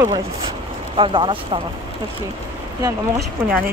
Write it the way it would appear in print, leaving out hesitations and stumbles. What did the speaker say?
보내셨어. 말도 안 하시다가 역시 그냥 넘어가실 분이 아니.